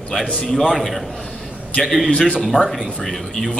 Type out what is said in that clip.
Glad to see you on here. Get your users marketing for you. You've